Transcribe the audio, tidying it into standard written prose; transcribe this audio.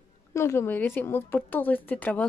Nos lo merecemos por todo este trabajo.